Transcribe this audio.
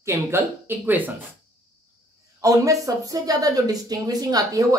Chemical equations. और उनमें सबसे ज्यादा जो डिस्टिंग्विशिंग आती है वो